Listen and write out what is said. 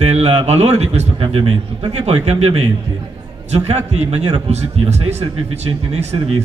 Del valore di questo cambiamento, perché poi i cambiamenti giocati in maniera positiva, sai essere più efficienti nei servizi.